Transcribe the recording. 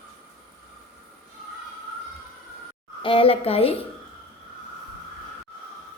ഏലക്കായി.